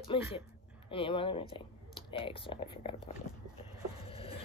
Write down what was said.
Let me see. I need one other thing. Eggs. I forgot about it.